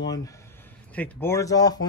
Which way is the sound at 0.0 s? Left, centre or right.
Centre.